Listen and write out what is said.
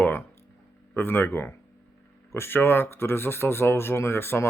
Pewnego. Kościoła, który został założony, jak sama